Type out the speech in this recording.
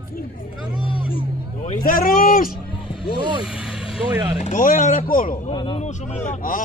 Doi. Ceruș! Doi. Doi are. Doi are acolo. Nu, unu și mai dat.